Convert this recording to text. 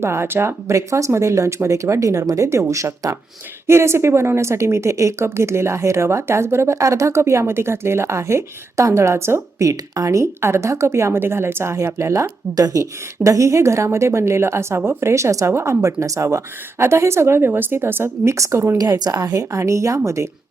बाळाच्या ब्रेकफास्टमध्ये, लंचमध्ये किंवा डिनरमध्ये देऊ शकता. ही रेसिपी बनवण्यासाठी मी इथे 1 कप घेतलेला आहे रवा, त्याचबरोबर अर्धा कप यामध्ये घातलेला आहे तांदळाचं पीठ आणि अर्धा कप यामध्ये घालायचं आहे आपल्याला दही. दही हे घरामध्ये बनलेलं असावं, फ्रेश असावं, आंबट नसावं. आता हे सगळं व्यवस्थित असं मिक्स करून घ्यायचं आहे आणि यामध्ये